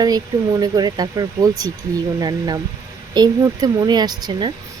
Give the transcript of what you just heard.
আমি একটু মনে করে তারপর বলছি কি ওনার নাম, এই মুহূর্তে মনে আসছে না।